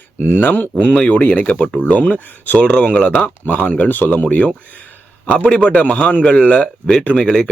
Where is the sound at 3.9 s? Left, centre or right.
Left.